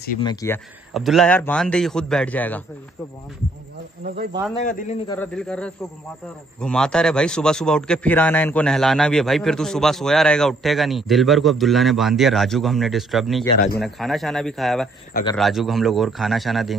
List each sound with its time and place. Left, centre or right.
0.2 s speech: centre
0.9 s a man's voice: centre
4.0 s speech: right
4.6 s a man's voice: centre
5.1 s a man's voice: centre
13.6 s a man's voice: left
13.8 s a man's voice: centre